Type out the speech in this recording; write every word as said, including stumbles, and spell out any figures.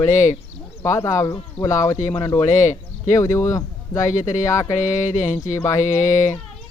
डोळे पाहता उलावती मन डोळे, ठेव देऊ जायचे तरी आकळे देहांची बाहे.